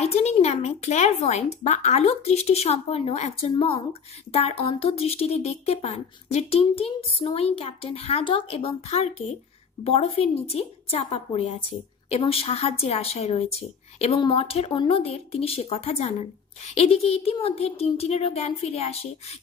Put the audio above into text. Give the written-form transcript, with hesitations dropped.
Titanic নামে ক্লেয়ারভয়েন্ট বা আলোক দৃষ্টি সম্পন্ন একজন মঙ্ক তার অন্তর্দৃষ্টিতে দেখতে পান যে টিনটিন, স্নোয়ি, ক্যাপ্টেন হ্যাডক এবং থারকে বরফের নিচে চাপা পড়ে আছে এবং সাহায্যের আশায় রয়েছে এবং মঠের অন্যদের তিনি সে কথা জানান। এদিকে ইতিমধ্যে টিনটিনেরও জ্ঞান ফিরে আসে।